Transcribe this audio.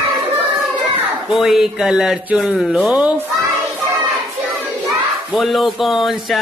कोई कलर चुन लो, बोलो कौन सा।